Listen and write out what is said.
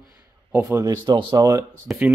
Hopefully they still sell it. If you